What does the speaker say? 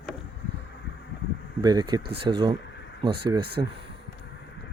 Bereketli sezon nasip etsin.